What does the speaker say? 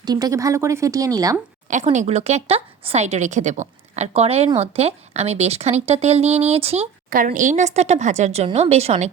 ডিমটাকে ভালো করে ফেটিয়ে নিলাম। এখন এগুলোকে একটা সাইডে রেখে দেব। আর কড়াইয়ের মধ্যে আমি বেশ খানিকটা তেল নিয়ে নিয়েছি, কারণ এই নাস্তাটা ভাজার জন্য বেশ অনেক।